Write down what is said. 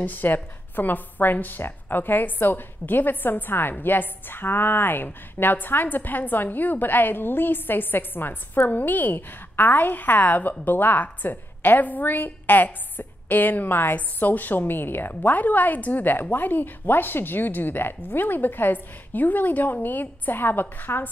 From a friendship, okay? So give it some time. Yes, time. Now, time depends on you, but I at least say 6 months. For me, I have blocked every ex in my social media. Why do I do that? Why should you do that? Really, because you really don't need to have a constant